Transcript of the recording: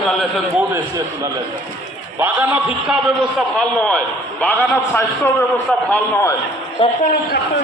ওলালেহেঁতেন, বহুত এচিএছ ওলালেহেঁতেন। বাগানত শিক্ষা ব্যৱস্থা ভাল নহয়, বাগানত স্বাস্থ্য ব্যৱস্থা ভাল নহয়, সকলো ক্ষেত্ৰত।